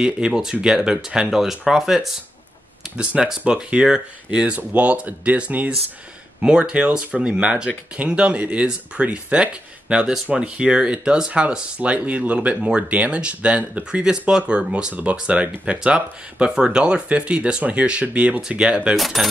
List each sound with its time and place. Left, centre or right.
0.0 s speech: centre
3.0 s speech: right
6.4 s speech: centre
18.9 s speech: centre